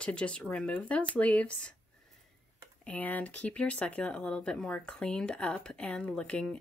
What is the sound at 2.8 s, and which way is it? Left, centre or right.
Speech, left.